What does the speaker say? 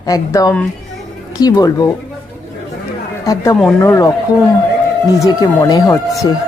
একদম কি বলবো, একদম অন্য রকম নিজেকে মনে হচ্ছে।